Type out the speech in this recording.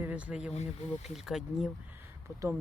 Вивезли, його не було кілька днів. Потім.